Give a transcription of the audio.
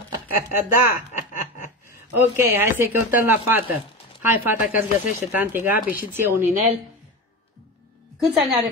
Da. Ok, hai să-i căutăm la fată. Hai, fata, că-ți găsește tanti Gabi și ție un inel. Câți ani are?